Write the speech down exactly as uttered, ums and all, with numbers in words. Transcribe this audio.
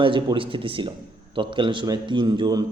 যে পরিস্থিতি ছিল, তৎকালীন সময়ে তিনজন।